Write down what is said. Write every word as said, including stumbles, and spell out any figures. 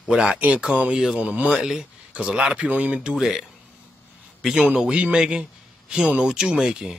What our income is on a monthly. 'Cause a lot of people don't even do that. But you don't know what he making. He don't know what you making.